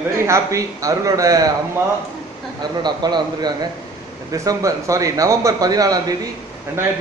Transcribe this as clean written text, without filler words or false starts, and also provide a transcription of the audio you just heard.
Very happy. அருளோட அம்மா, அருளோட அப்பாலாம் வந்திருக்காங்க. நவம்பர் 14ஆம் தேதி.